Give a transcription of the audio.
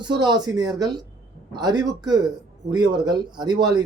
தனுசு ராசி நேயர்கள் அறிவுக்கு உரியவர்கள், அறிவாளி.